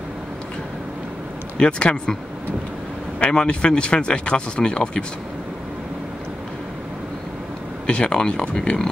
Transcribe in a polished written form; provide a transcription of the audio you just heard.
Jetzt kämpfen. Ey Mann, ich find's echt krass, dass du nicht aufgibst. Ich hätte auch nicht aufgegeben.